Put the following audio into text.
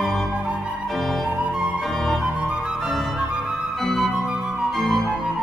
(no speech)